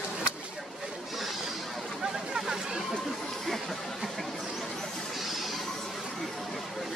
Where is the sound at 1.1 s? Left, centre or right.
Centre.